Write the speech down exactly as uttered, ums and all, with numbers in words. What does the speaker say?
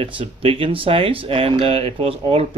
It's big in size and uh, it was all.